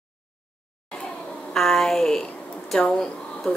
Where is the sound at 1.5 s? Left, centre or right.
Centre.